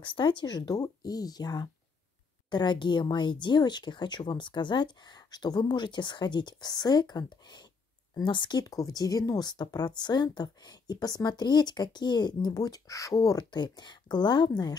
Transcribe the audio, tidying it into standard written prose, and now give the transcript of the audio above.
Кстати, жду и я. Дорогие мои девочки, хочу вам сказать, что вы можете сходить в секонд на скидку в 90% и посмотреть какие-нибудь шорты. Главное,